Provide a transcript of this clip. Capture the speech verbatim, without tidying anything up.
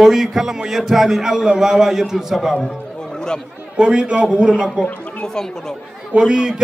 O wi kala mo yettani Allah wawa yettude sababu. O wi ɗo ko wuuro makko. Fofam ko ɗo. O wi.